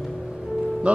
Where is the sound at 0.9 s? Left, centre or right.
Right.